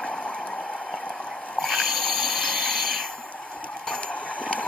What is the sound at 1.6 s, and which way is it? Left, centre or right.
Snort, centre.